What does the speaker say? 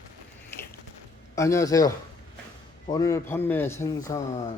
안녕하세요. 오늘 판매 생산.